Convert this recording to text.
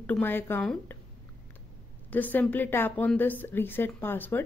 To my account. Just simply tap on this reset password.